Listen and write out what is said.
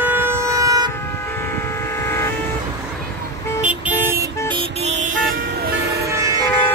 (no speech)